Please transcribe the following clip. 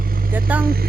จะต้อง